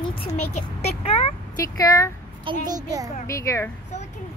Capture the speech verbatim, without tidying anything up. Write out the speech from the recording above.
Need to make it thicker Thicker, and, bigger. Bigger. So it can.